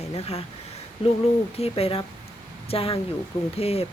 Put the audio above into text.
นะคะ ลูกๆที่ไปรับจ้างอยู่กรุงเทพ